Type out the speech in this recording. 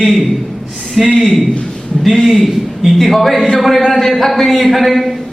C D E কি হবে? ই যখন এখানে যে থাকবে, ই এখানে।